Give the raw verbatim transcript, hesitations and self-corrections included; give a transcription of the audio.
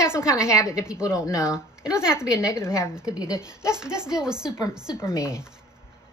Have some kind of habit that people don't know. It doesn't have to be a negative habit. It could be a good. Let's, let's deal with super Superman.